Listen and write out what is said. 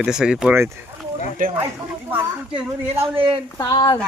ते सगळी पोरं आहेत.